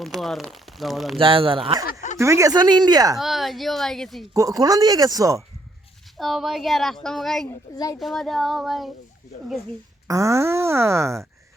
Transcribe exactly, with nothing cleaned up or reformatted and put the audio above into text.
তো আর যাওয়া যাবে। যায় যায় না। তুমি গেছো নি ইন্ডিয়া? ও জিও ভাই গেছি। কো- কোন দিয়ে গেছো? ও ভাই গিয়া রাস্তা মুখাই যাইতে বাদে ও ভাই গেছি। আ।